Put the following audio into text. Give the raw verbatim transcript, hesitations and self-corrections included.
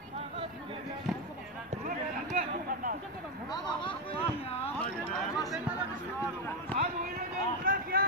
Abi oyuna dön, bırak ya.